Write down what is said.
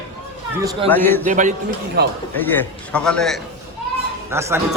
জিজ্ঞেস করেন যে ভাই তুমি কি খাও? এই যে সকালে নাস্তা।